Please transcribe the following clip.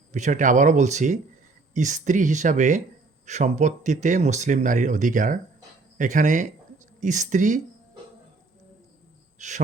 বিষয়টি আবারও বলছি, স্ত্রী হিসাবে সম্পত্তিতে মুসলিম নারীর অধিকার। এখানে স্ত্রী।